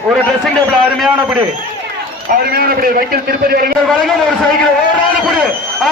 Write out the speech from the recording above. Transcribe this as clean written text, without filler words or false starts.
ஒரு dressing table அருமையான படி, அருமையான படி. வைக்கல் திருப்பதி வழங்கும் ஒரு சைக்கிள். ஒரு ஆள் புடி.